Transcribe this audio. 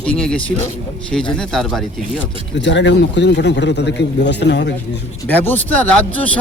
মিটিংয়ে গেছিল, সেই জন্য তার বাড়িতে গিয়ে অতর্কিত। যারা এরকম ন্যক্কারজনক ঘটনা ঘটালো তাদেরকে ব্যবস্থা নেওয়া হবে? ব্যবস্থা রাজ্য।